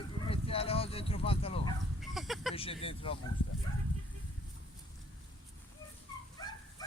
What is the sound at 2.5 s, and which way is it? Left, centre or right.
Speech, centre.